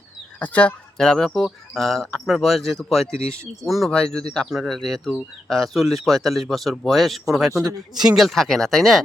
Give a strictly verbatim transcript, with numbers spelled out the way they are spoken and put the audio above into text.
আচ্ছা রাবেয়া আপু, আহ, আপনার বয়স যেহেতু পঁয়ত্রিশ, অন্য ভাই যদি আপনার যেহেতু চল্লিশ পঁয়তাল্লিশ বছর বয়স, কোনো ভাই কিন্তু সিঙ্গেল থাকে না, তাই না?